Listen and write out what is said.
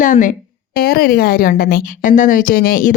വേറൊരു കാര്യമുണ്ടെന്നേ, എന്താണെന്ന് വെച്ച് കഴിഞ്ഞാൽ.